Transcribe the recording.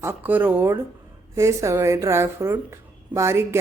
अक्रोड हे सगळे ड्रायफ्रूट बारीक.